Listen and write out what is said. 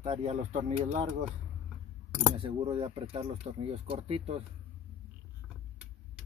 Ya los tornillos largos y me aseguro de apretar los tornillos cortitos.